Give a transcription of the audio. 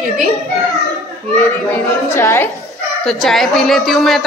की थी। ये रही मेरी चाय, तो चाय पी लेती हूँ मैं।